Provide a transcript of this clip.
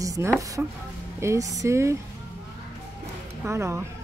19 et c'est, voilà.